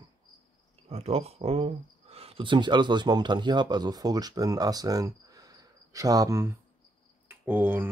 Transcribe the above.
Ja doch, so ziemlich alles, was ich momentan hier habe. Also Vogelspinnen, Asseln, Schaben und.